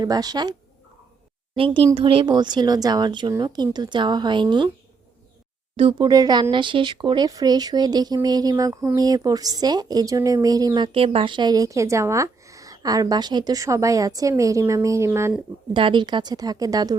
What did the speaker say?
বাসায়। অনেক দিন ধরেই বলছিল যাওয়ার জন্য, কিন্তু যাওয়া হয়নি। দুপুরের রান্না শেষ করে ফ্রেশ হয়ে দেখি মেহরিমা ঘুমিয়ে পড়ছে। এই জন্য মেহরিমাকে বাসায় রেখে যাওয়া। আর বাসায় তো সবাই আছে, মেহরিমা দাদির কাছে থাকে, দাদুর।